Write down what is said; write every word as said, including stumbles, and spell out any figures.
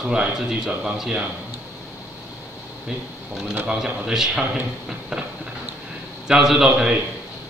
出来，自己转方向。哎，我们的方向我在下面，这样子都可以。